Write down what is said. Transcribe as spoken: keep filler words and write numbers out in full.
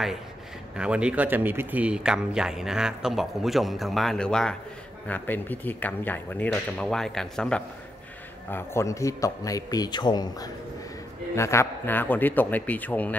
นะวันนี้ก็จะมีพิธีกรรมใหญ่นะฮะต้องบอกคุณผู้ชมทางบ้านเลยว่านะเป็นพิธีกรรมใหญ่วันนี้เราจะมาไหว้กันสำหรับ คนที่ตกในปีชง นะครับนะคนที่ตกในปีชงนะ